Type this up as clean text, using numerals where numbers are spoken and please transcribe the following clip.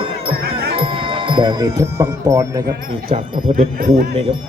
แดงนี่เพชรบางปอนนะครับนี่จากอำเภอดอนคูนนะครับ